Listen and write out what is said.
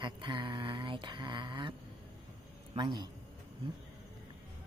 ทักทายครับ ว่าไง